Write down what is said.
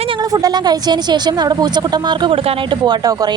ഞങ്ങൾ ഫുഡെല്ലാം കഴിച്ചതിന് ശേഷം നമ്മുടെ പൂച്ചക്കുട്ടന്മാർക്ക് കൊടുക്കാനായിട്ട് പോകാട്ടോ. കുറേ.